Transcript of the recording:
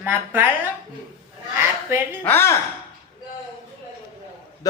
Apple, apple. Ah.